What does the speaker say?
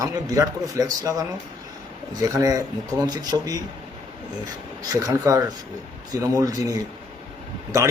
সামনে বিরাট করে ফ্লেক্স লাগানো, যেখানে মুখ্যমন্ত্রীর ছবি, সেখানকার তৃণমূল যিনি দাঁড়িয়ে।